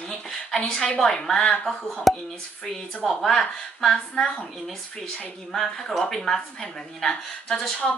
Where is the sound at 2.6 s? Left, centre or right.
Centre.